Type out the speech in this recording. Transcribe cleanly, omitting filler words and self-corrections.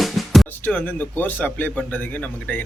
First வந்து இந்த course apply பண்ணுறதுக்கு நம்மக்கிட்ட.